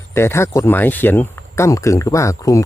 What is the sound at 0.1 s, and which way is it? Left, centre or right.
Speech, centre.